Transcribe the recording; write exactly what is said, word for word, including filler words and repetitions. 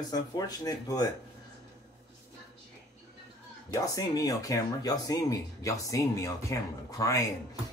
It's unfortunate, but y'all seen me on camera. Y'all seen me. Y'all seen me on camera crying.